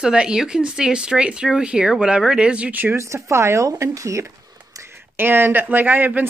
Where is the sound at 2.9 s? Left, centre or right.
Right.